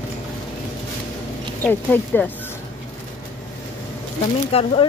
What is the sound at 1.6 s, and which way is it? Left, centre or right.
Speech, centre.